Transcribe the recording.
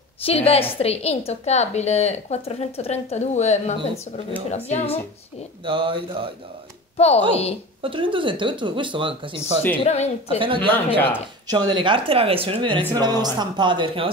Silvestri, intoccabile, 432, ma penso proprio ce l'abbiamo. Sì. Dai, dai, dai. Poi, Oh, 407, questo manca, sì, infatti. Sicuramente. Appena Manca. C'erano delle carte, raga, che secondo me veramente non l'avevo stampate perché una